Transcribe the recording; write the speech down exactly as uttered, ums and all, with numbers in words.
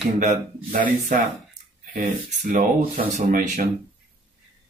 That that is a, a slow transformation.